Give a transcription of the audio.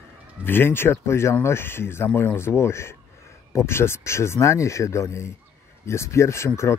Wzięcie odpowiedzialności za moją złość poprzez przyznanie się do niej jest pierwszym krokiem.